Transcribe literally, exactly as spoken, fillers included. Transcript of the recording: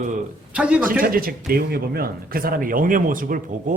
자기가 신천지 책 내용에 보면 그 사람의 영의 모습을 보고.